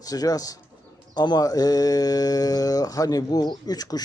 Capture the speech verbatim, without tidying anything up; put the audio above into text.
Açacağız. Ama ee, hani bu üç kuş.